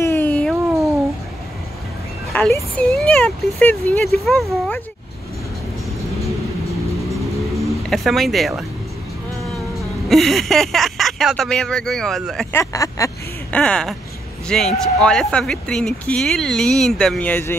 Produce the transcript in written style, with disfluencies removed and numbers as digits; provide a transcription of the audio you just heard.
Oh. Alicinha, princesinha de vovó, gente. Essa é a mãe dela. Ela tá bem vergonhosa. Ah, gente, olha essa vitrine, que linda, minha gente.